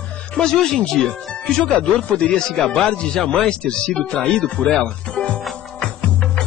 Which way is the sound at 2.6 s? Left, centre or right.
Centre.